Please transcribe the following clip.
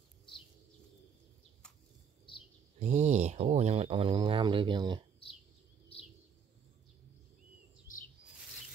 นี่โอ้ยังอ่อนๆงามๆเลยพี่น้อง